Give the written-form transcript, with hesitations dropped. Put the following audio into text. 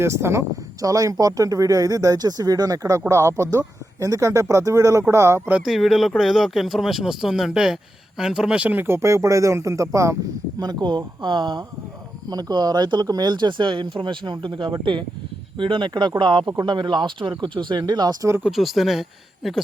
చేస్తాను. చాలా important video ఇది. దయచేసి వీడియోని ఎక్కడా కూడా ఆపొద్దు. ఎందుకంటే ప్రతి వీడియోలో కూడా ఏదో ఒక ఇన్ఫర్మేషన్ వస్తుందంటే ఆ ఇన్ఫర్మేషన్ మీకు ఉపయోగపడేదే ఉంటుంది తప్ప మనకు రైతులకు మేలు చేసే ఇన్ఫర్మేషన్ ఉంటుంది. కాబట్టి వీడియోని ఎక్కడా కూడా ఆపకుండా మీరు లాస్ట్ వరకు చూసేయండి. లాస్ట్ వరకు చూస్తేనే మీకు.